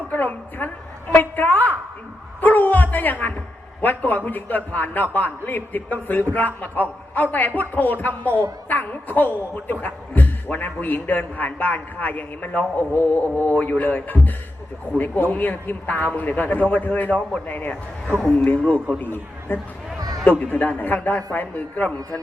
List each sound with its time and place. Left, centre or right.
0.1 s a woman's voice: left
2.4 s dog: left
3.8 s a man's voice: left
18.9 s a man's voice: left
20.0 s a sound: right
20.4 s a man's voice: left